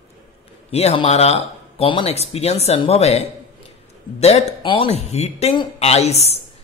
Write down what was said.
ये हमारा common experience अनुभव है, that on heating ice.